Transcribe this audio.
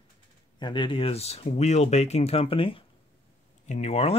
And it is Wheel Baking Company in New Orleans.